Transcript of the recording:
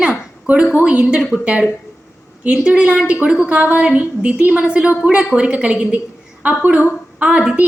కొడుకు ఇంద్రుడు పుట్టాడు. ఇంద్రుడి లాంటి కొడుకు కావాలని దితి మనసులో కూడా కోరిక కలిగింది. అప్పుడు ఆ దితి.